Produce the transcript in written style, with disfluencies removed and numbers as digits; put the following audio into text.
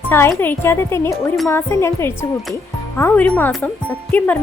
ചായ കഴിക്കാതെ തന്നെ ഒരു മാസം ഞാൻ കഴിച്ചുകൂട്ടി. ആ ഒരു മാസം സത്യം പറഞ്ഞ.